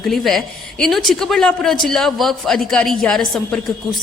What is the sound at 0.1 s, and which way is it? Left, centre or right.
Speech, centre.